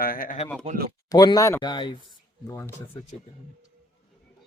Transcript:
Phone नाही ना guys, 200चं chicken.